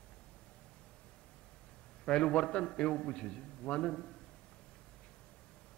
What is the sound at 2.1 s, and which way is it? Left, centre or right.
A man's voice, left.